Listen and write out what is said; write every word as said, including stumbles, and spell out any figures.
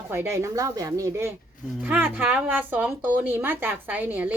ข่อยได้น้ำเล่าแบบนี้เด้ ถ้าถามว่าสองตัวนี่มาจากไสเนี่ย